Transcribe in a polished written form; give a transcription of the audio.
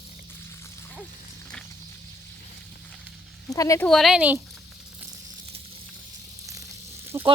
ท่านในทัวได้นี่.